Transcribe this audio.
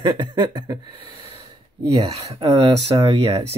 Yeah, so yeah, it's